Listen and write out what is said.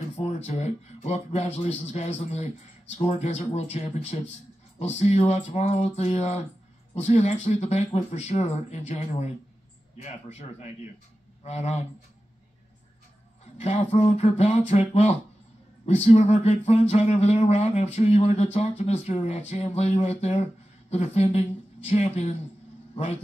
Forward to it. Well, congratulations, guys, on the Score Desert World Championships. We'll see you tomorrow at the. We'll see you actually at the banquet for sure in January. Yeah, for sure. Thank you. Right on. Kyle Fro and Kirkpatrick. Well, we see one of our good friends right over there, Rod, and I'm sure you want to go talk to Mr. Chamblee right there, the defending champion right